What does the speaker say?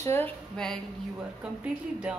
While you are completely done.